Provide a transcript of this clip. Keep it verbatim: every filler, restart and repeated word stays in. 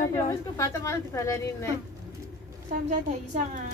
Ya wis kebaca malah dibaleni neh. Samsa isang.